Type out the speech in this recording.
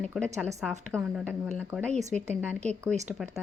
కూడా చాలా సాఫ్ట్గా ఉండటం వలన కూడా ఈ స్వీట్ తినడానికి ఎక్కువ ఇష్టపడతారు.